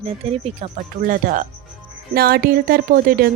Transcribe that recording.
என தெரிவிக்கப்பட்டுள்ளது. நாட்டில் தற்போது.